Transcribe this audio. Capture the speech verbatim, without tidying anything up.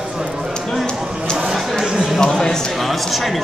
Uh, it's a shame.